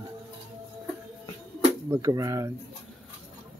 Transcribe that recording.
Look around.